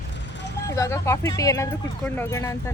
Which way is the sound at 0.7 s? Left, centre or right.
Centre.